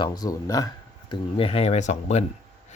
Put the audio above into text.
20 นะถึงไม่ให้ไว้2เบิ้ล